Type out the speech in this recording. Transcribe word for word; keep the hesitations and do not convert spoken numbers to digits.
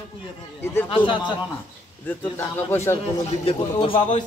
এদের তো এদের তো টাকা পয়সার কোনো দিক দিয়ে কোনো ওর বাবা।